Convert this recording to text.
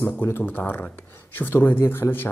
ولقيته متعرج. شفت الرؤية ديت خلال.